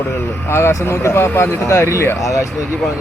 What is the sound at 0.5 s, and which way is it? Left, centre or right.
Speech, left.